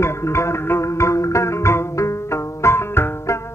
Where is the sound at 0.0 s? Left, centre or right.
Left.